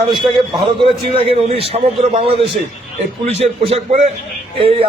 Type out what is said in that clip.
মানুষটাকে ভালো করে চিনে রাখেন, উনি সমগ্র বাংলাদেশে এই পুলিশের পোশাক পরে এই।